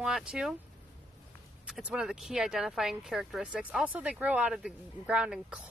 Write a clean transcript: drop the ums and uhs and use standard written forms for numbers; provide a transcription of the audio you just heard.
Want to. It's one of the key identifying characteristics. Also, they grow out of the ground in